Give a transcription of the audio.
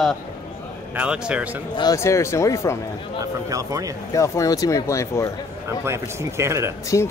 Alex Harrison. Alex Harrison, where are you from, man? I'm from California. California. What team are you playing for? I'm playing for Team Canada. Team